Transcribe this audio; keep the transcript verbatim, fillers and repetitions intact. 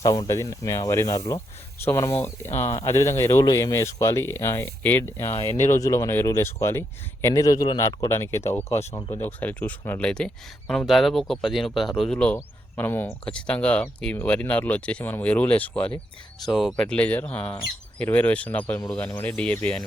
ఉంటుంది వరి నారులో. సో మనము అదేవిధంగా ఎరువులు ఏమి వేసుకోవాలి, ఏ ఎన్ని రోజుల్లో మనం ఎరువులు వేసుకోవాలి, ఎన్ని రోజులు నాటుకోవడానికి అయితే అవకాశం ఉంటుంది ఒకసారి చూసుకున్నట్లయితే మనం దాదాపు ఒక పదిహేను పదహారు రోజుల్లో మనము ఖచ్చితంగా ఈ వరి నారులో వచ్చేసి మనం ఎరువులు వేసుకోవాలి. సో ఫెర్టిలైజర్ ఇరవై ఇరవై సున్నా పదమూడు కానివ్వండి, డిఏపి కానివ్వండి.